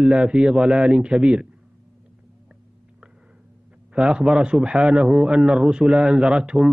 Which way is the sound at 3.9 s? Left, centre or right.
Centre.